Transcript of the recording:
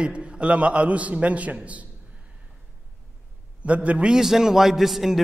Allama Alusi mentions that the reason why this